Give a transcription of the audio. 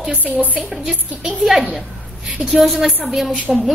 Que o Senhor sempre disse que enviaria. E que hoje nós sabemos com